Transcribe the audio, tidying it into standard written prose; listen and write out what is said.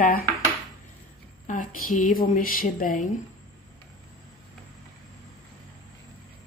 Aqui, vou mexer bem.